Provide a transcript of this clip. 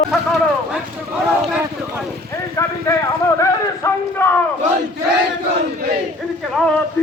করো। এই দাবিতে আমাদের সংগ্রাম চলছে, চলবে। ইনকিলাব।